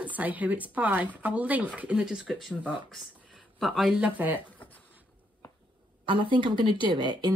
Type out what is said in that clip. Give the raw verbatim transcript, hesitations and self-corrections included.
Say who it's by. I will link in the description box, but I love it. And I think I'm going to do it in